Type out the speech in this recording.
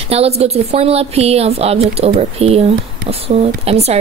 Now let's go to the formula, P of object over P of fluid.